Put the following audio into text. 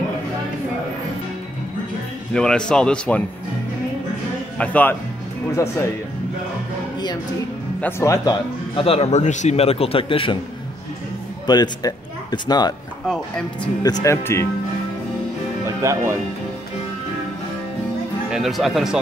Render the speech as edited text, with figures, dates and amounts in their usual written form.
You know, when I saw this one, I thought, what does that say? EMT? That's what I thought. I thought emergency medical technician, but it's not. Oh, empty. It's empty. Like that one. And there's, I thought I saw